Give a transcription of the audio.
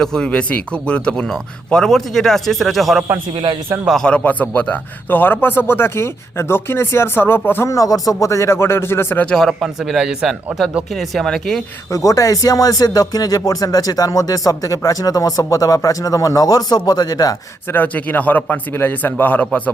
খুবই বেশি, খুব গুরুত্বপূর্ণ। পরবর্তী যেটা আসছে সেটা হচ্ছে হরপ্পান সিভিলাইজেশন বা হরপ্পা সভ্যতা। তো হরপ্পা সভ্যতা কি? দক্ষিণ এশিয়ার সর্বপ্রথম নগর সভ্যতা যেটা গড়ে উঠেছিল সেটা হচ্ছে হরপ্পান সিভিলাইজেশন। অর্থাৎ দক্ষিণ এশিয়া মানে কি, ওই গোটা এশিয়া মহাদেশের দক্ষিণে যে পোর্শনটা আছে তার মধ্যে সবথেকে প্রাচীনতম সভ্যতা বা প্রাচীনতম নগর সভ্যতা যেটা, সেটা হচ্ছে কিনা হরপ্পান সিভিলাইজেশন বা হরপ্পা।